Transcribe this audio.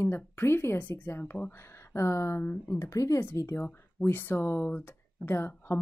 In the previous example, in the previous video, we solved the